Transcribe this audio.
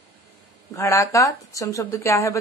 घड़ा का तत्सम शब्द क्या है?